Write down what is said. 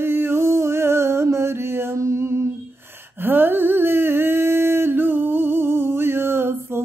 يا مريم، هللويا.